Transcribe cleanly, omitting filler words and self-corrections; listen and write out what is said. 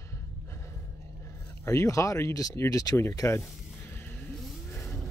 Are you hot or you're just chewing your cud?